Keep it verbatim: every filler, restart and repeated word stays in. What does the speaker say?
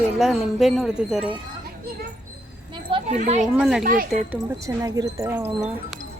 ಎಲ್ಲ ನಿಂಬೆಹಣ್ಣು ಹೊಡೆದಿದ್ದಾರೆ. ಇಲ್ಲಿ ಹೋಮ ನಡೆಯುತ್ತೆ, ತುಂಬ ಚೆನ್ನಾಗಿರುತ್ತೆ ಹೋಮ.